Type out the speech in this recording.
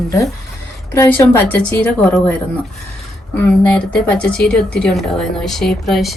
ഇപ്രാവശ്യം പച്ചച്ചീര കുറവായിരുന്നു. നേരത്തെ പച്ചച്ചീര ഒത്തിരി ഉണ്ടാവുമായിരുന്നു. പക്ഷേ ഇപ്രാവശ്യം.